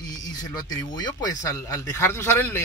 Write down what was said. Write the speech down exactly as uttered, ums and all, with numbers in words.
Y, y se lo atribuyo pues al, al dejar de usar el,